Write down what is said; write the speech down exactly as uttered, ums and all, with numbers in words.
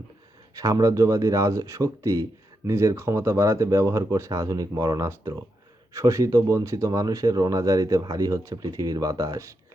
সাম্রাজ্যবাদী রাজশক্তি নিজের ক্ষমতা বাড়াতে ব্যবহার করছে আধুনিক মরণাস্ত্র। শোষিত বঞ্চিত মানুষের রোনাজারিতে ভারী হচ্ছে পৃথিবীর বাতাস।